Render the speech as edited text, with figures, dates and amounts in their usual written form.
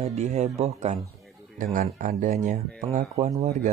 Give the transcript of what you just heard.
Dihebohkan dengan adanya pengakuan warga.